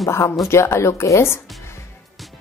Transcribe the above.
Bajamos ya a lo que es.